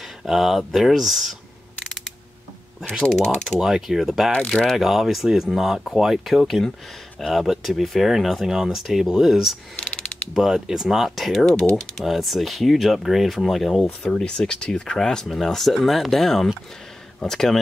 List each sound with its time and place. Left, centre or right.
0.2 s speech: centre
3.1 s speech: centre
3.5 s speech: centre
4.3 s speech: centre
4.7 s speech: centre
9.8 s mechanisms: left
10.3 s speech: centre
14.0 s speech: centre